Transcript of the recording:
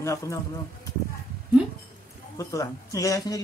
Tumnaw, tumnaw, tumnaw. Hmm? Puto lang. Sige, sige.